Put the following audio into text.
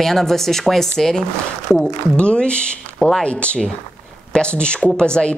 Pena vocês conhecerem o Blues Light. Peço desculpas aí.